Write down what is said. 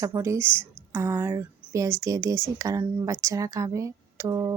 কাঁচামরিচ আর পেঁয়াজ দিয়ে দিয়েছি, কারণ বাচ্চারা খাবে। তো।